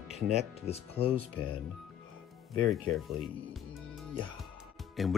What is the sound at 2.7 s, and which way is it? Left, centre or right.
Speech, centre.